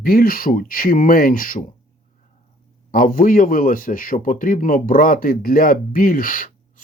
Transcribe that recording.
Більшу чи меншу? А виявилося, що потрібно брати для більш.